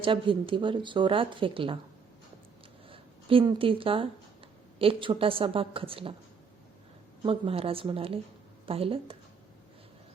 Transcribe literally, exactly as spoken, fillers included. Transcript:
भिंतीवर जोरात फेकला. भिंतीचा एक छोटासा भाग खचला. मग महाराज म्हणाले, पाहिलं?